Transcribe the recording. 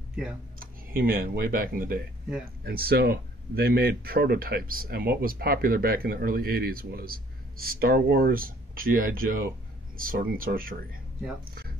Yeah. He-Man, way back in the day. Yeah. And so they made prototypes, and what was popular back in the early 80s was Star Wars, G.I. Joe, and Sword and Sorcery. Yeah.